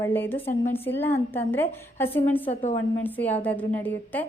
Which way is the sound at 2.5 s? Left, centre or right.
Left.